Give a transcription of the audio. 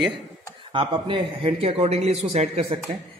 आप अपने हैंड के अकॉर्डिंगली इसको सेट कर सकते हैं।